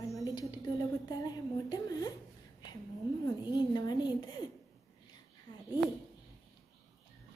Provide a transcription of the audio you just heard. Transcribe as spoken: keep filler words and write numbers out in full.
මගේ චුටි දුවලා පුතාලා හැමෝටම. හැමෝම හොඳින් ඉන්නව නේද? හරි.